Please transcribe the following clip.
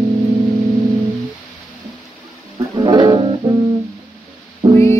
We